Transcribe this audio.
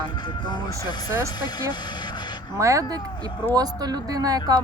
Тому що все ж таки медик і просто людина, яка